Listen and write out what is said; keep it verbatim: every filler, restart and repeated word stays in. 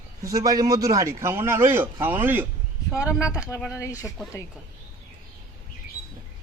শ্বশুর বাড়ির মধুর হাড়ি খামো না লইও, খামো না লইও। শরম না থাকলে বাড়ার এইসব কথাই কয়।